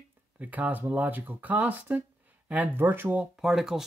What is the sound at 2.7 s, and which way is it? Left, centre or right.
Speech, right.